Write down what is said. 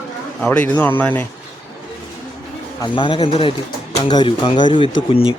അവിടെ ഇരുന്നു അണ്ണാനെ. അണ്ണാനൊക്കെ എന്ത് റേറ്റ്? കങ്കാരു, കങ്കാരു വിത്ത് കുഞ്ഞ്.